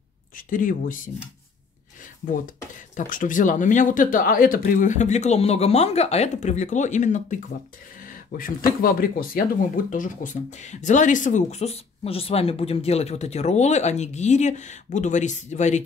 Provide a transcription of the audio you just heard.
4,8. Вот. Так что взяла. Но меня вот это, это привлекло много манго, а это привлекло именно тыква. В общем, тыква-абрикос. Я думаю, будет тоже вкусно. Взяла рисовый уксус. Мы же с вами будем делать вот эти роллы, онигири. Буду варить.